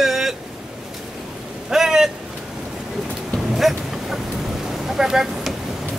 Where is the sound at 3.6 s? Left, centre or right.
Centre.